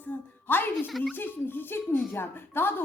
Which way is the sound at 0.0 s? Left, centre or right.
Left.